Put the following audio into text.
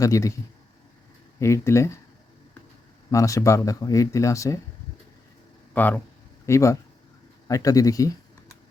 দিয়ে দেখি, 8 দিলে মান আসে 12। দেখো 8 দিলে আসে 12। এইবার আরেকটা দিয়ে দেখি।